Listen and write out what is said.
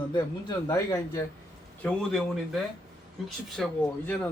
문제는 나이가 이제 경호대원인데 60세고 이제는.